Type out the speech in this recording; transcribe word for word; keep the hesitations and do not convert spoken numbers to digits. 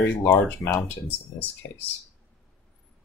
Very large mountains in this case.